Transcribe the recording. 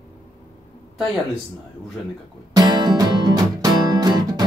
Та я не знаю, уже никакой.